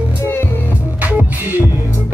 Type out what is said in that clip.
Yeah.